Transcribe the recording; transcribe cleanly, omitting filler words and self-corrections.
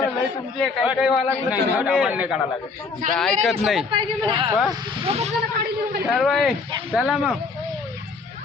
लय तुमचे काही काही व्हायला लागलं. नाही, नाही, आम्हाला नाही काढायला लागत. ऐकत नाही. हा? चल बाई, चला मग.